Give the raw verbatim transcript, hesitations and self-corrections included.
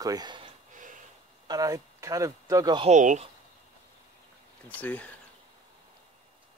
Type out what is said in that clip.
And I kind of dug a hole. You can see.